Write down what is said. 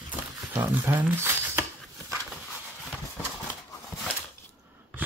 Fountain pens.